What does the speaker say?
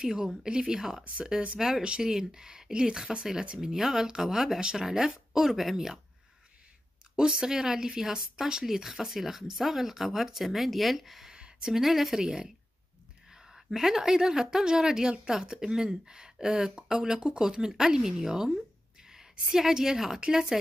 فيهم اللي فيها 27 لتر فاصلة 8 غنلقاوها ب 10,400، والصغيرة اللي فيها 16 لتر فاصلة 5 غنلقاوها بثمن ديال 8000 ريال. معنا أيضا هاد الطنجره ديال الضغط من اولا كوكوط من الومنيوم، السعة ديالها 3.